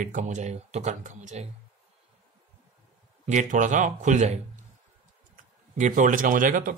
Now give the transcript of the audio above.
कम हो जाएगा तो करंट कम हो जाएगा, गेट थोड़ा सा खुल जाएगा, गेट पे वोल्टेज कम हो जाएगा तो।